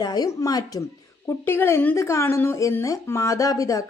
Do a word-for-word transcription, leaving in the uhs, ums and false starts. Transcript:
മാറ്റും. കുട്ടികൾ എന്ത് കാണുന്നു എന്ന് മാതാപിതാക്കൾ.